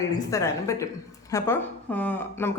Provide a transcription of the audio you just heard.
Readings തരാനും പറ്റും. അപ്പോൾ നമുക്ക്